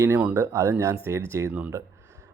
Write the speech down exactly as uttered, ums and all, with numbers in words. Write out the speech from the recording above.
ഉണ്ട്, അതും ഞാൻ സെയിൽ ചെയ്യുന്നുണ്ട്.